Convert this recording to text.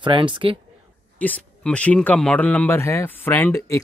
Friends के। इस machine का मॉडल नंबर है फ्रेंड।